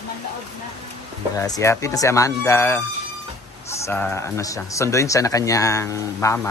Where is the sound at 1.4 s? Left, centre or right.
Centre.